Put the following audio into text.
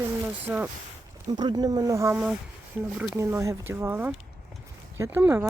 Сильно з брудними ногами на брудні ноги вдівала. Я думаю,